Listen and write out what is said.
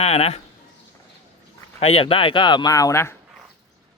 นะ ใครอยากได้ก็มาเอานะ